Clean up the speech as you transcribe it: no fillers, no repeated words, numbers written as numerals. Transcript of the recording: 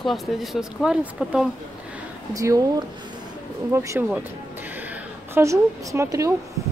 Классно, здесь у нас Clarins потом, Dior. В общем, вот. Хожу, смотрю.